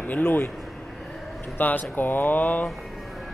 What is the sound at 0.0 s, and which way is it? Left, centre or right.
Speech, left.